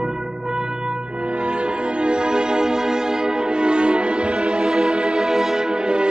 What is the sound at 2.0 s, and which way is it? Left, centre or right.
Music, right.